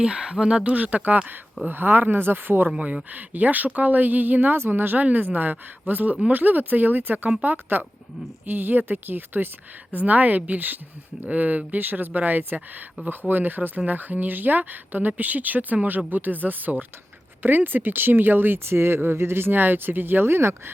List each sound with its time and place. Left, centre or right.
0.0 s speech: right
0.5 s speech: right
0.8 s speech: right
1.7 s speech: right
2.6 s speech: right
3.1 s speech: right
9.9 s speech: right